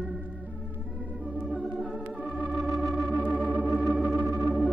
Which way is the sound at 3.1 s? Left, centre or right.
Left.